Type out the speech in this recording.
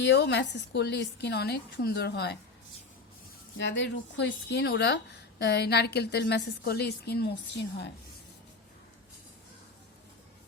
দিয়েও ম্যাসেজ করলে স্কিন অনেক সুন্দর হয়। যাদের রুক্ষ স্কিন ওরা নারকেল তেল ম্যাসেজ করলে স্কিন মসৃণ হয়।